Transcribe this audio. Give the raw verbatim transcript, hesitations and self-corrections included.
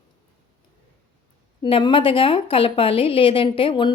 నెమ్మదిగా కలపాలి, లేదంటే.